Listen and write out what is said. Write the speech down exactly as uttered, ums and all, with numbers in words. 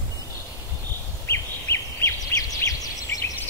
(no speech)